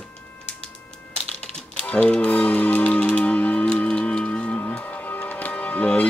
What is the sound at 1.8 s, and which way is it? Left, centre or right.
Music, left.